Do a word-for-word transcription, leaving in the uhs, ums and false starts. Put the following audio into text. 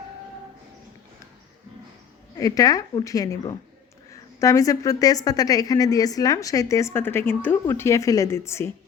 এটা উঠিয়ে নিব। তো আমি যে তেজপাতাটা এখানে দিয়েছিলাম সেই তেজপাতাটা কিন্তু উঠিয়ে ফেলে দিচ্ছি।